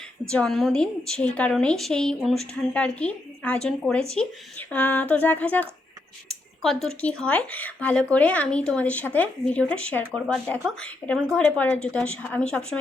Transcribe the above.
জন্মদিন, সেই কারণেই সেই অনুষ্ঠানটা আর কি আয়োজন করেছি। তো দেখা যাক কতদূর কী হয়, ভালো করে আমি তোমাদের সাথে ভিডিওটা শেয়ার করবো। আর দেখো, এটা আমার ঘরে পরার জুতো, আমি সবসময়।